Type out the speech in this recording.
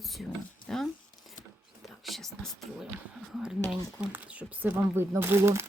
Цю, да? Так, зараз настрою гарненько, щоб все вам видно було.